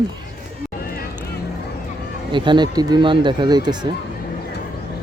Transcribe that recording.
এখানে একটি বিমান দেখা যাইতেছে।